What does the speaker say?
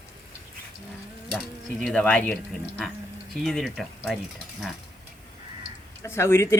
ഇതാ ഷിജുത വാരിയെടുക്കുന്നു. ആ ഷിജുതിലിട്ടോ വാരിയിട്ടോ. ആ സൗകര്യത്തിന്.